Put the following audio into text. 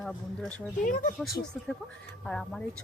বন্ধুরা সবাই ভালো থেকো, সুস্থ থেকো। আর আমার এই